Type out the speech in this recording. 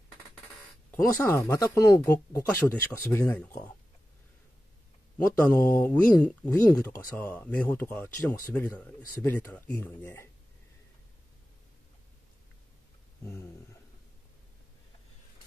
このさ、またこの 5箇所でしか滑れないのか。もっとウィングとかさ、名峰とかあっちでも滑れたらいいのにね。うん。